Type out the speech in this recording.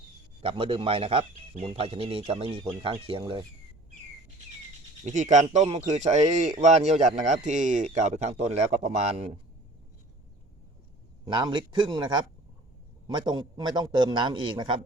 กลับมาดื่มใหม่นะครับ สมุนไพรชนิดนี้จะไม่มีผลข้างเคียงเลย วิธีการต้มก็คือใช้ว่านเยี่ยวหยัดนะครับ ที่กล่าวไปข้างต้นแล้วก็ประมาณ น้ำลิตรครึ่งนะครับ ไม่ต้องเติมน้ำอีกนะครับ